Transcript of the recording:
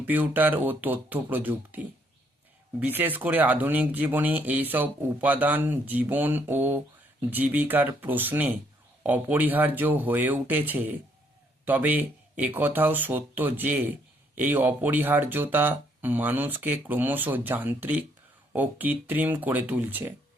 Computer ও তথ্য প্রযুক্তি। বিশেষ করে আধুনিক জীবনে এইসব উপাদান জীবন ও জীবিকার প্রশ্নে অপরিহার্য হয়ে উঠেছে। তবে একথাও সত্য যে এই অপরিহার্যতা মানুষকে ক্রমশ যান্ত্রিক ও কৃত্রিম করে তুলছে।